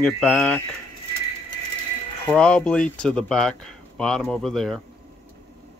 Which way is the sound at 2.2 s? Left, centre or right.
Centre.